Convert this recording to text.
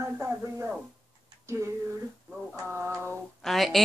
Like that video. Dude. Oh. I